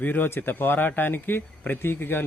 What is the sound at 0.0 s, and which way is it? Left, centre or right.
Speech, left.